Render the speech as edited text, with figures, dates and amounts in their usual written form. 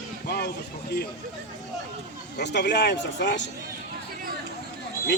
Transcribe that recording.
Пауза, спокійно. Розставляємося, Саша.